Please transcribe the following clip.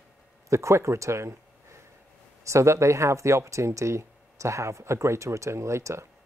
the quick return, so that they have the opportunity to have a greater return later.